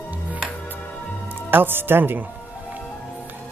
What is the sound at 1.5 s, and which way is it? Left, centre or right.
Speech, right.